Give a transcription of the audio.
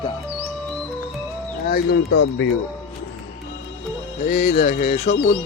একদম top view. এই দেখে সমুদ্র।